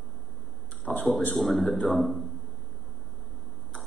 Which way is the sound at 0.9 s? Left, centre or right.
Left.